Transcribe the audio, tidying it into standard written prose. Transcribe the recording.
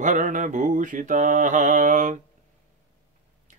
नानाभरणभूषिताः।